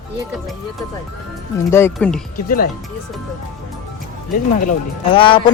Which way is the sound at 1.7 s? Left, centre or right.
Centre.